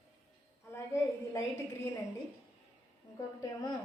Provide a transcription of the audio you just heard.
అలాగే ఇది light green అండి. ఇంకొకటేమో.